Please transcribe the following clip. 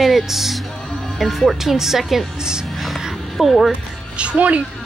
Minutes and 14 seconds for 20.